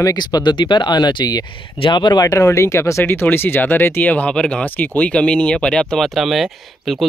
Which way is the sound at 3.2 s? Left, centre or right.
Left.